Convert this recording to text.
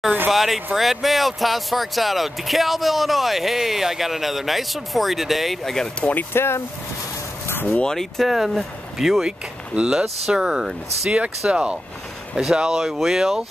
Everybody, Brad Mayo, Tom Sparks Auto, DeKalb, Illinois. Hey, I got another nice one for you today. I got a 2010 Buick Lucerne CXL. Nice alloy wheels.